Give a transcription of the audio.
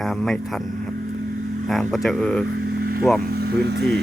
น้ำไม่ทันครับ น้ำก็จะเอ่อท่วมพื้นที่